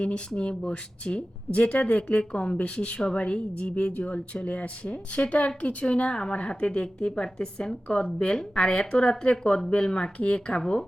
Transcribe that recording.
জিনিস নিয়ে বসছি, যেটা দেখলে কম বেশি সবারই জিভে জল চলে আসে। সেটা আর কিছুই না, আমার হাতে দেখতেই পারতেছেন কদবেল। আর এত রাত্রে কদবেল মাখিয়ে খাবো।